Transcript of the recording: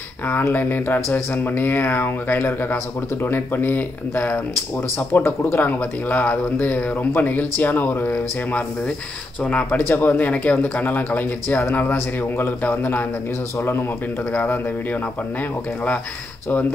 ஆன்லைன்லேயும் transaction பண்ணி அவங்க கையில் இருக்க காசை கொடுத்து டொனேட் பண்ணி இந்த ஒரு சப்போர்ட்டை கொடுக்குறாங்க பார்த்தீங்களா, அது வந்து ரொம்ப நெகிழ்ச்சியான ஒரு விஷயமா இருந்தது. ஸோ நான் படித்தப்போ வந்து எனக்கே வந்து கண்ணெல்லாம் கலங்கிருச்சு. அதனால தான் சரி உங்கள்கிட்ட வந்து நான் இந்த நியூஸை சொல்லணும் அப்படின்றதுக்காக தான் இந்த வீடியோ நான் பண்ணேன். ஓகேங்களா? ஸோ வந்து.